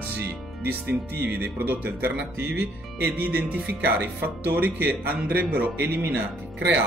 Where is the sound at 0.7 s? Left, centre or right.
Right.